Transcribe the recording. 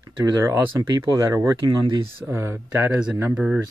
Through their awesome people that are working on these datas and numbers.